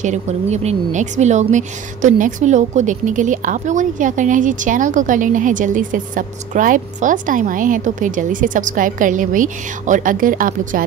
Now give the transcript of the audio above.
Share करूँगी अपने next vlog में। तो नेक्स्ट व्लॉग को देखने के लिए आप लोगों ने क्या करना है जी, चैनल को कर लेना है जल्दी से subscribe. First time आए हैं तो फिर जल्दी से सब्सक्राइब कर लें भाई। और अगर आप लोग चाहते